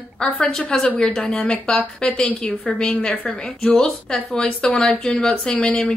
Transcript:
Our friendship has a weird dynamic, Buck, but thank you for being there for me. Jules? That voice, the one I've dreamed about saying my name.